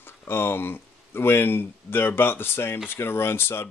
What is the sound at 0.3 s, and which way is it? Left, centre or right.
Speech, left.